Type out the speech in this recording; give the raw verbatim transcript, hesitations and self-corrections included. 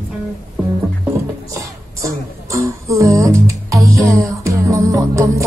Look at you.